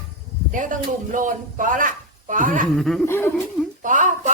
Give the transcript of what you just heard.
เดี๋ยวต้องหลุมโลนปอละปอละ ปอปอ